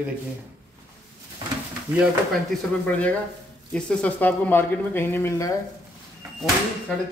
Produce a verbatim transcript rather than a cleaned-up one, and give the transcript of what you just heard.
देखिए ये आपको पैंतीस सौ रुपये में पड़ जाएगा। इससे सस्ता आपको मार्केट में कहीं नहीं मिल रहा है। ओनली साढ़े।